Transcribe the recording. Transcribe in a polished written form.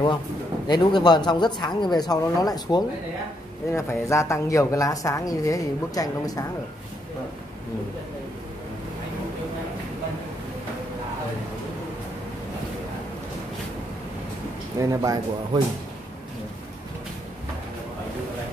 Đúng không? Đến lúc cái vờn xong rất sáng nhưng về sau nó lại xuống. Nên là phải gia tăng nhiều cái lá sáng như thế thì bức tranh nó mới sáng được. Ừ. Đây là bài của Huỳnh.